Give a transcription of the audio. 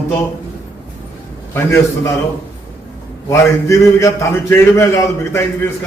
పనిచేస్తున్నారు. వారి ఇంజనీర్గా తను చేయడమే కాదు, మిగతా ఇంజనీర్స్.